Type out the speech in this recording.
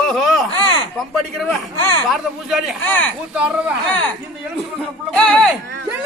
ஓஹோ, பம்படிக்கிறவன், பாரத பூசாரி, கூத்தாடுறவன், இந்த எலுமிச்சை புள்ள.